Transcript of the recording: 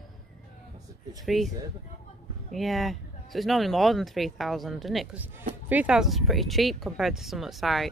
Three. Yeah. So it's normally more than 3,000, isn't it? Because 3,000 is pretty cheap compared to some site.